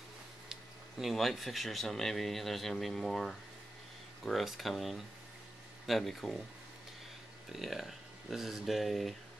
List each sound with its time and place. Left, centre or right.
0.5 s speech: centre
7.5 s speech: centre